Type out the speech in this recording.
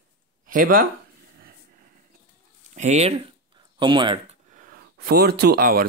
هبة her homework for 2 hours.